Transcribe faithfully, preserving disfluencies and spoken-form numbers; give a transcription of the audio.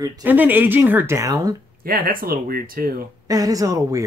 And then aging her down. Yeah, that's a little weird too. That is a little weird.